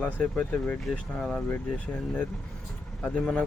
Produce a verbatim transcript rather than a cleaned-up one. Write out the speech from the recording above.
చాలాసేపు అయితే వెయిట్ చేసిన కదా, వెయిట్ చేసి అది మనకు.